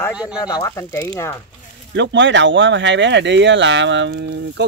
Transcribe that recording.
Ở trên đầu ấp Thạnh Trị nè. Lúc mới đầu á, hai bé này đi á là có.